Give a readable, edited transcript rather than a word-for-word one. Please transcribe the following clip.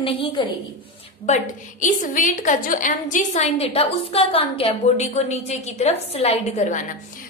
नहीं करेगी। बट इस वेट का जो mg sin theta, उसका काम क्या है? बॉडी को नीचे की तरफ स्लाइड करवाना।